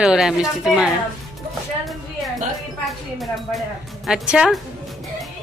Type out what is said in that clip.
हो रहा है मिष्टी तुम्हारा। अच्छा।